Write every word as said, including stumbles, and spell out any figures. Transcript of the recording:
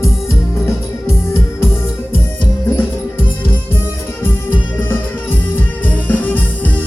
เฮ้ย